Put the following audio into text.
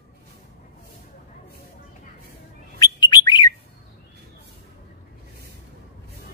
(no speech)